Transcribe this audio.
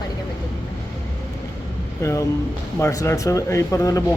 പഠിക്കാൻ പറ്റും. Martial arts ഈ പറഞ്ഞ പോലെ.